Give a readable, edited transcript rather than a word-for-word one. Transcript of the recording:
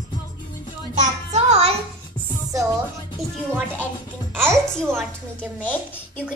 That's all. So if you want anything else you want me to make, you can